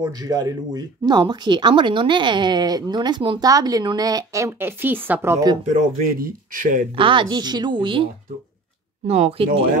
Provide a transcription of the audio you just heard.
Può girare lui? No, ma che? Amore, non è smontabile, non è, è fissa proprio. No, però vedi, c'è. Ah, dici lui? Esatto. No, che No, è.